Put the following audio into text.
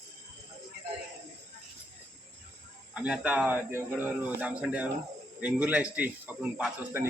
आम्ही आता देवगडवर जामसंड्यावरून वेंगुर्ला ST पकडून 5 वाजता.